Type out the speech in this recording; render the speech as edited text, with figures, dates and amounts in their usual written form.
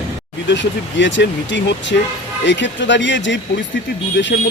বিদেশ সচিব গিয়েছেন, মিটিং হচ্ছে। এক্ষেত্রে দাঁড়িয়ে যেই পরিস্থিতি দু দেশের মধ্যে।